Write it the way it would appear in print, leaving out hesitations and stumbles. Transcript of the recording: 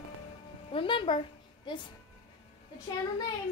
Remember, the channel name.